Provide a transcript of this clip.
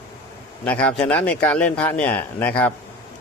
นะครับฉะนั้นในการเล่นพระเนี่ยนะครับ